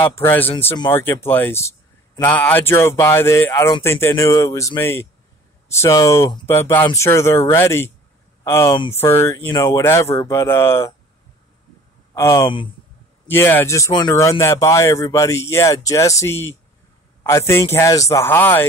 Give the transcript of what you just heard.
Presence at Marketplace. And I drove by. I don't think they knew it was me. So, but I'm sure they're ready for, you know, whatever. But, yeah, I just wanted to run that by everybody. Yeah, Jesse, I think, has the high.